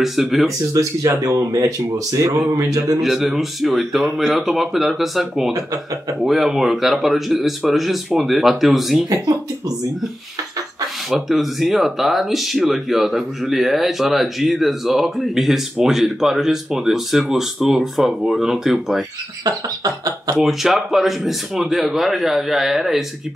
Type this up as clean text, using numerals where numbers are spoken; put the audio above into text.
Percebeu? Esses dois que já deu um match em você, provavelmente já denunciou. Já denunciou, então é melhor tomar cuidado com essa conta. Oi, amor, o cara parou de responder. Mateuzinho. Mateuzinho. Mateuzinho, ó, tá no estilo aqui, ó. Tá com Juliette, tá na Adidas, Oakley. Me responde, ele parou de responder. Você gostou? Por favor, eu não tenho pai. Bom, o Thiago parou de me responder agora, já era. Esse aqui.